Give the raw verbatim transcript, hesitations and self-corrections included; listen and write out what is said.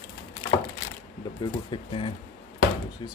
डब्बे को फेंकते हैं दूसरी।